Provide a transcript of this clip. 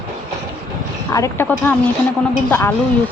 আরেকটা কথা, আমি এখানে কোনো কিন্তু আলু ইউজ